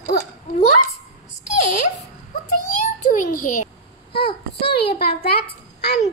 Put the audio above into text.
What? Skiff? What are you doing here? Oh, sorry about that. I'm